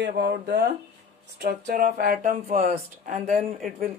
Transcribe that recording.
About the structure of atom first, and then it will